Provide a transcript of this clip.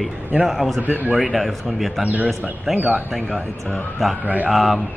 You know, I was a bit worried that it was going to be a Thundurus, but thank God it's a Darkrai.